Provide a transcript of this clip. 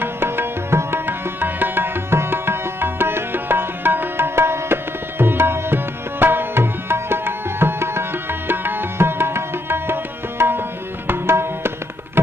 (no speech)